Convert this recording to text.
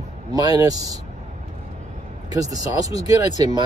Minus, because the sauce was good, I'd say